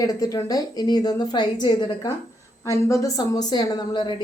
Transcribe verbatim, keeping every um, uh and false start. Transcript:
എടുത്തിട്ടുണ്ട്. ഇനി ഇതൊന്ന് ഫ്രൈ ചെയ്തെടുക്കാം. അൻപത് സമോസയാണ് നമ്മൾ റെഡി.